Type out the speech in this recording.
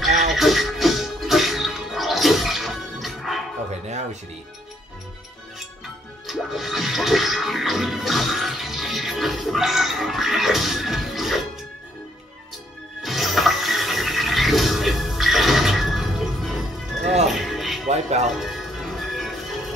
Ow. Okay, now we should eat. Oh, wipe out.